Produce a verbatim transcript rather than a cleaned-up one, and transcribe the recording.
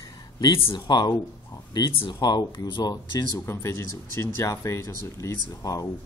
离子化合物，离子化合物，比如说金属跟非金属，金加非就是离子化合物。